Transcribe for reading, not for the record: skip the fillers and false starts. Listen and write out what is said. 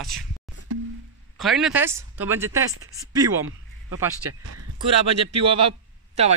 Kolejny test to będzie test z piłą. Popatrzcie, kura będzie piłował. Dawaj.